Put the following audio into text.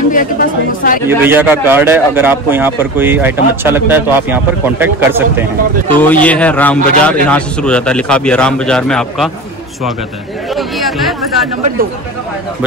भैया के पास बहुत सारे। ये भैया का कार्ड है, अगर आपको यहाँ पर कोई आइटम अच्छा लगता है तो आप यहाँ पर कांटेक्ट कर सकते हैं। तो ये है राम बाजार, यहाँ से शुरू हो जाता है, लिखा भी है राम बाजार में आपका स्वागत है। ये आता है बाजार नंबर 2।